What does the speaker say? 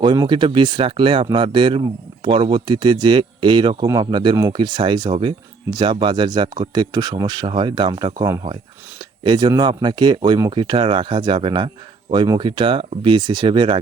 ওই মুখিটা বীজ রাখলে আপনাদের পরবর্তীতে যে এই রকম আপনাদের মুখির সাইজ হবে, যা বাজারজাত করতে একটু সমস্যা হয়, দামটা কম হয়। এই জন্য আপনাকে ওই মুখিটা রাখা যাবে না, ওই মুখিটা বীজ হিসেবে।